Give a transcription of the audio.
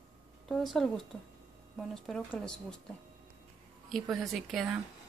Todo es al gusto. Bueno, espero que les guste. Y pues así queda.